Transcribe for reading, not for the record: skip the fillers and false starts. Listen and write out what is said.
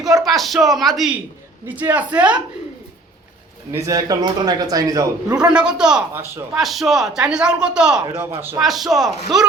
500 মাদি। নিচে আছে। নিচে একটা লোটন, একটা চাইনিজ আউল। লুটনটা কত? 500। 500। চাইনিজ আউল কত? এটাও 500। 500। দূর।